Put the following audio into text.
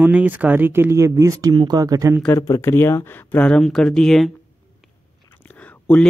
उन्होंने इस कार्य के लिए 20 टीमों का गठन कर प्रक्रिया प्रारंभ कर दी है।